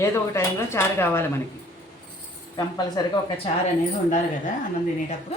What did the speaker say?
ఏదో ఒక టైంలో చారు కావాలి మనకి, కంపల్సరీగా ఒక చారు అనేది ఉండాలి కదా అన్నం తినేటప్పుడు.